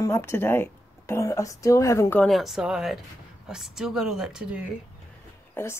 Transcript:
I'm up to date, but I still haven't gone outside. I've still got all that to do. And I